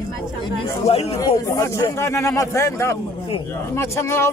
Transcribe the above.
We are in Limpopo. Machangana na Mavenda. Machangana.